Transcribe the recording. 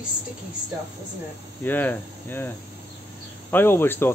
Sticky stuff, wasn't it? Yeah, yeah. I always thought